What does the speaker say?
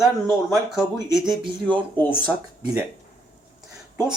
Normal kabul edebiliyor olsak bile.